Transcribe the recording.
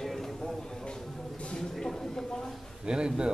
Rijnek.